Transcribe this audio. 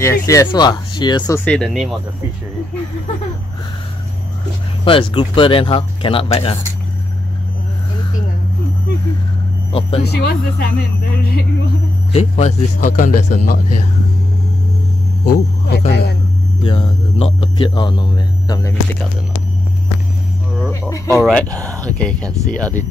Yes, wow, she also say the name of the fish already. What is grouper then, how? Cannot bite ah. Anything ah. Open. She wants the salmon, the red one. Eh, what is this? How come there's a knot here? Oh, how come? Yeah, the knot appeared out of nowhere. Come, let me take out the knot. Alright, okay, you can see Aditi.